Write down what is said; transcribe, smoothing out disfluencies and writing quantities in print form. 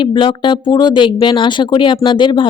ব্লগটা পুরো দেখবেন, আশা করি আপনাদের ভালো।